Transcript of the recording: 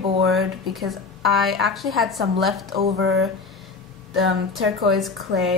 Bored because I actually had some leftover turquoise clay.